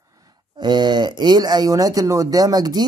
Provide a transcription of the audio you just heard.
إيه الايونات اللي قدامك دي؟